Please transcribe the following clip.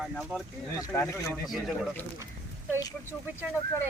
So ఇప్పుడు చూపించండి ఒకసారి.